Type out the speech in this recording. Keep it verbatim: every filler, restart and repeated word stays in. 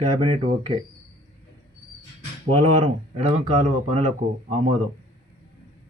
Cabinet okay. Polavaram ఎడమ కాలువ పనులకు ఆమోదం.